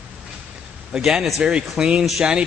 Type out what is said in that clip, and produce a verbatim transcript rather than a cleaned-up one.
Again, it's very clean, shiny.